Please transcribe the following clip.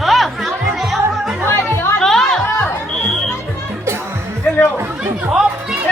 เร็ว